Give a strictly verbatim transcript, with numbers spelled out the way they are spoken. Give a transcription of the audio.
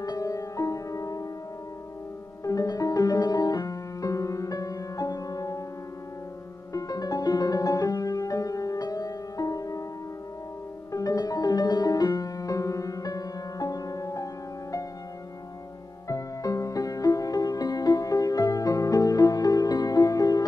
(no speech)